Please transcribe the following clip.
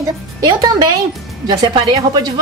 Eu também. Já separei a roupa de